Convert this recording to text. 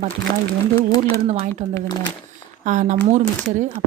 பார்த்தீங்களா, இது வந்து ஊர்லேருந்து வாங்கிட்டு வந்ததுங்க. நம்ம ஊர் மிக்சரு.